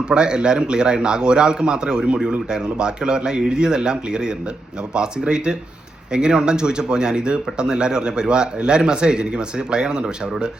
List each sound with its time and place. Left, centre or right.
0.0 s speech: right